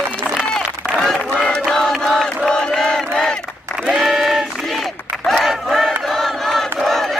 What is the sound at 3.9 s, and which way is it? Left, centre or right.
Crowd, centre.